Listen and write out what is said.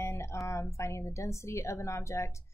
Finding the density of an object.